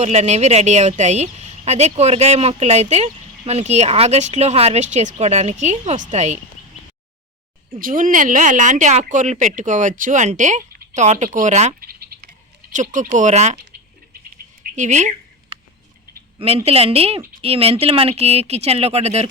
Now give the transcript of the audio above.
అనేవి రెడీ అవుతాయి. అదే కూరగాయ మొక్కలు అయితే మనకి ఆగస్టులో హార్వెస్ట్ చేసుకోవడానికి వస్తాయి. జూన్ నెలలో ఎలాంటి ఆకుకూరలు పెట్టుకోవచ్చు అంటే తోటకూర, చుక్కకూర, ఇవి మెంతులండి. ఈ మెంతులు మనకి కిచెన్లో కూడా దొరుకుతాయి.